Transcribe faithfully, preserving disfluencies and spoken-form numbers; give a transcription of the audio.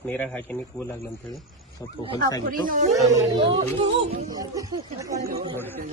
ನೀರಾಗ ಹಾಕಿನಿ ಕೂಲ್ ಆಗ್ಲಿ ಅಂತೇಳಿ. ಸ್ವಲ್ಪ ಹೊಲಸಾಗಿತ್ತು. ಆಮೇಲೆ.